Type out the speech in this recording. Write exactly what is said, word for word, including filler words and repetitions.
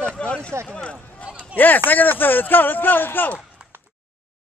Go to second, Leo. Yeah, second or third. Let's go, let's go, let's go.